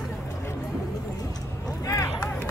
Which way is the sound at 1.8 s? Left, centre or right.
Left.